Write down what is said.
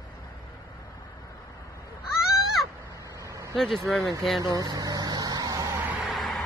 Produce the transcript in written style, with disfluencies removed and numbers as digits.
They're just Roman candles.